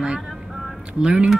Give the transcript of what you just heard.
Like learning.